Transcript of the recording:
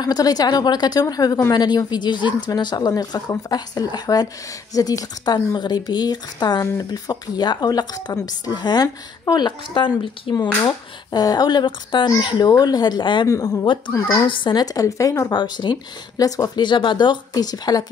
ورحمة الله تعالى وبركاته. مرحبا بكم معنا اليوم في فيديو جديد، نتمنى ان شاء الله نلقاكم في أحسن الأحوال. جديد القفطان المغربي، قفطان بالفوقيه أو لا قفطان بالسلهام أو لا قفطان بالكيمونو أو لا بالقفطان محلول. هذا العام هو ال tendance سنة 2024. لا سوا في les جابادور كيجي بحال هكا.